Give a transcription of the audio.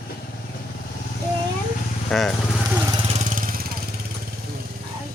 L। হ্যাঁ।